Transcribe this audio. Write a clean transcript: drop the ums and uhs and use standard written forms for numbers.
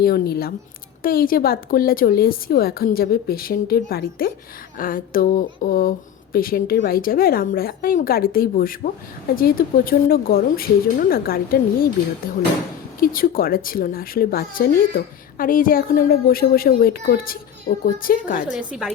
নিলাম। তো এই যে বাদকুল্লা চলে এসেছি, ও এখন যাবে পেশেন্টের বাড়িতে। তো ও পেশেন্টের বাড়ি যাবে আর আমরা এই গাড়িতেই বসবো। আর যেহেতু প্রচণ্ড গরম সেই জন্য না গাড়িটা নিয়েই বেরোতে হলো, কিচ্ছু করার ছিল না আসলে বাচ্চা নিয়ে তো। আর এই যে এখন আমরা বসে বসে ওয়েট করছি, ও করছে কাজ।